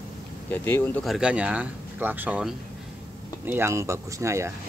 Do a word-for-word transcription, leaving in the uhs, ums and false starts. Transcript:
Jadi untuk harganya klakson ini yang bagusnya ya.